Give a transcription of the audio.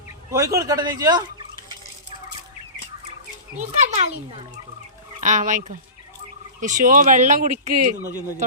കോഴിക്കോട് കട ചേച്ചിയാ. ആ, വാങ്ങിക്കോ. യശോ, വെള്ളം കുടിക്ക്.